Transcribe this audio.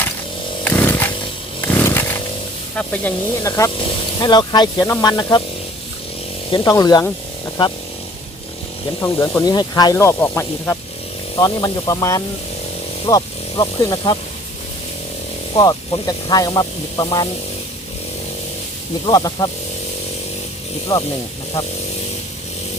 ถ้าเป็นอย่างนี้นะครับ ให้เราคลายเขียนน้ำมันนะครับ เขียนทองเหลืองนะครับ เขียนทองเหลืองตัวนี้ให้คลายรอบออกมาอีกครับ ตอนนี้มันอยู่ประมาณ รอบครึ่งนะครับ ก็ผมจะคลายออกมาอีกประมาณ อีกรอบนะครับ อีกรอบหนึ่งนะครับ